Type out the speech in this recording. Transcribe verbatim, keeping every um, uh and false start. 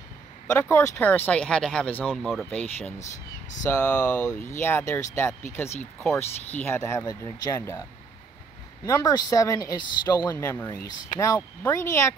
But of course, Parasite had to have his own motivations. So, yeah, there's that, because he, of course, he had to have an agenda. Number seven is Stolen Memories. Now, Brainiac